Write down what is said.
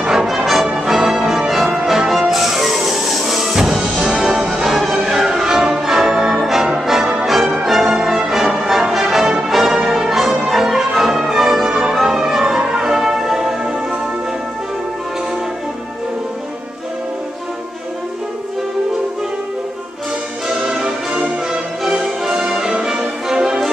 (no speech)